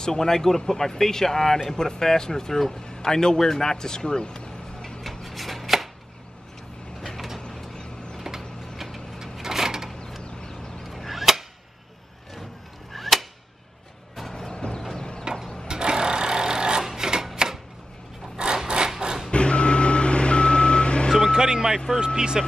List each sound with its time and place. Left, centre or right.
0.0 s a man's voice: centre
4.8 s chopping: centre
9.4 s a sound: centre
10.9 s chop: centre
12.9 s chop: centre
14.5 s a sound: left
15.3 s a sound: right
18.3 s a sound: right
19.0 s vehicle: right
19.3 s reversing beeps: left
21.3 s vehicle: right
22.0 s speech: right